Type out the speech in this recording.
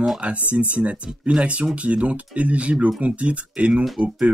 À Cincinnati. Une action qui est donc éligible au compte titre et non au PER.